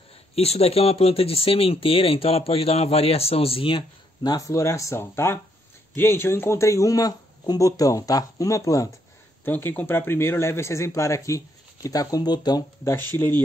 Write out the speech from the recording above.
Isso daqui é uma planta de sementeira, então ela pode dar uma variaçãozinha na floração, tá? Gente, eu encontrei uma com botão, tá? Uma planta. Então quem comprar primeiro leva esse exemplar aqui, que tá com botão da Schilleriana.